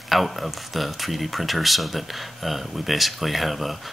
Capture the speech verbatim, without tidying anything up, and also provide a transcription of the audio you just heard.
out of the three D printer so that uh, we basically have a,